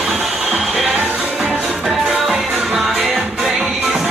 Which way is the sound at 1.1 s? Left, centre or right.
Centre.